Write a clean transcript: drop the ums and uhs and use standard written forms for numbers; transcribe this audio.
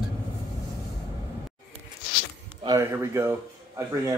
All right, here we go. I bring